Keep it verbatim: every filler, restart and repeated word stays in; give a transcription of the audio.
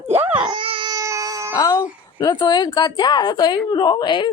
ย่า เอาแล้วตัวเองกัดย่าแล้วตัวเองร้องเอง